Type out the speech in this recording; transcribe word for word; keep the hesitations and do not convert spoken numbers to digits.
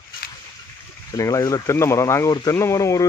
இல்லைங்களா? இதில் தென்னை மரம், நாங்கள் ஒரு தென்னை மரம் ஒரு